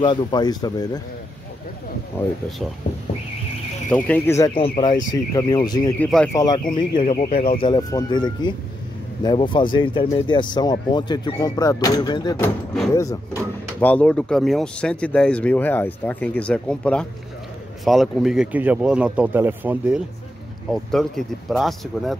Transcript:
Lugar do país também, né? É, qualquer canto. Olha aí, pessoal. Então quem quiser comprar esse caminhãozinho aqui, vai falar comigo. Eu já vou pegar o telefone dele aqui, né? Eu vou fazer a intermediação, a ponte entre o comprador e o vendedor, beleza? Valor do caminhão 110 mil reais, tá? Quem quiser comprar, fala comigo aqui, já vou anotar o telefone dele. Ó, o tanque de plástico, né?